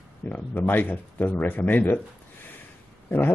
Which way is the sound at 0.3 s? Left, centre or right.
Left.